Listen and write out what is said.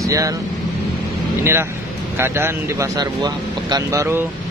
Inilah keadaan di pasar buah Pekanbaru.